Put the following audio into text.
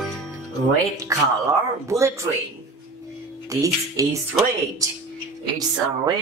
Red color bullet train. This is red. It's a red.